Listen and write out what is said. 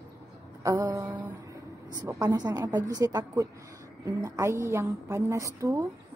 Sebab panas sangat pagi, saya takut air yang panas tu.